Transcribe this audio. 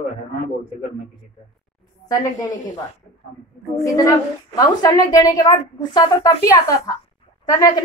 है ना बोलते घर में किसी तरह। सनक देने के बाद इतना बहुत सनक देने के बाद गुस्सा तो तब भी आता था। सनक।